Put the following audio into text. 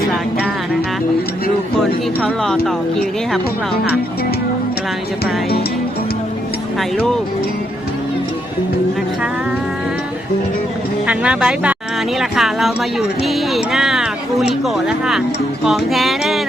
ซาก้านะคะ ดูคนที่เขารอต่อคิวนี่ค่ะ พวกเราค่ะ กำลังจะไป ถ่ายรูป นะคะ หันมา bye bye นี่แหละค่ะ เรามาอยู่ที่หน้ากูลิโกะแล้วค่ะ ของแท้แน่